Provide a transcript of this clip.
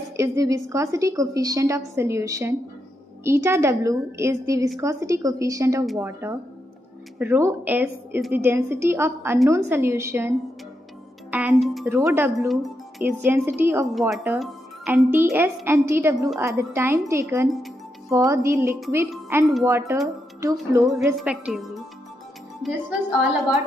S is the viscosity coefficient of solution, eta W is the viscosity coefficient of water, rho S is the density of unknown solution, and rho W is density of water, and Ts and Tw are the time taken for the liquid and water to flow respectively. This was all about